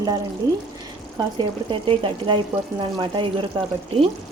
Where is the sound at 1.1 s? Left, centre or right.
Centre.